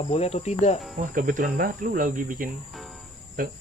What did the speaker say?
Boleh atau tidak. Wah, kebetulan banget lu lagi bikin.